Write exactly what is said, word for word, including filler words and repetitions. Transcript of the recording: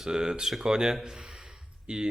Trzy konie i